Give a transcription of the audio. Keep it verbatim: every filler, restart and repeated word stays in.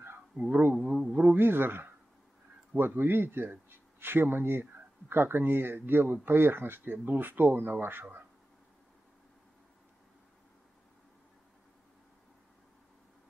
В, в Рувизор. Вот вы видите, чем они, как они делают поверхности блустоуна вашего.